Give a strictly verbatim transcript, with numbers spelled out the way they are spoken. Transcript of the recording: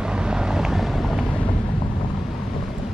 (no speech)